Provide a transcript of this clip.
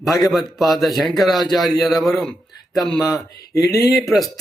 ಭಗವತ್ಪಾದ ಶಂಕರಾಚಾರ್ಯರವರು ತಮ್ಮ ಇಡೀ.